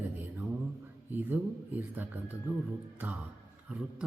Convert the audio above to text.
ಇದು ಇರ್ತಕ್ಕಂಥದ್ದು ವೃತ್ತ. ವೃತ್ತ.